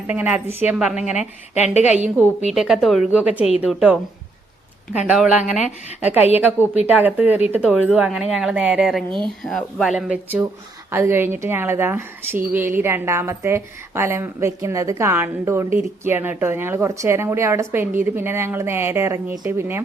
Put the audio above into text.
ഇങ്ങനെ അതിശയം പറഞ്ഞിങ്ങനെ രണ്ട് കൈയും കൂപ്പിയിട്ടൊക്കെ തൊഴുകയൊക്കെ ചെയ്തു കേട്ടോ. കണ്ടോ, അവളങ്ങനെ കൈയൊക്കെ കൂപ്പിയിട്ട് അകത്ത് കയറിയിട്ട് തൊഴുതു. അങ്ങനെ ഞങ്ങൾ നേരെ ഇറങ്ങി വലം വെച്ചു. അത് കഴിഞ്ഞിട്ട് ഞങ്ങളിതാ ശീവേലി രണ്ടാമത്തെ വലം വെക്കുന്നത് കണ്ടുകൊണ്ടിരിക്കുകയാണ് കേട്ടോ. ഞങ്ങൾ കുറച്ച് നേരം കൂടി അവിടെ സ്പെൻഡ് ചെയ്ത് പിന്നെ ഞങ്ങൾ നേരെ ഇറങ്ങിയിട്ട് പിന്നെ